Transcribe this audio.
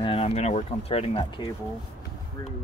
And I'm gonna work on threading that cable through.